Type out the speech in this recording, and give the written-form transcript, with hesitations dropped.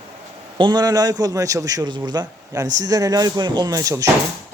Onlara layık olmaya çalışıyoruz burada. Yani sizlere layık olmaya çalışıyorum.